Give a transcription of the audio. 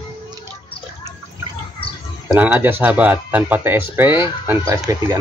Tenang aja sahabat, tanpa TSP, tanpa SP36.